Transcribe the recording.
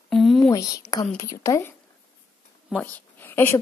Мой компьютер. Мой. Я еще.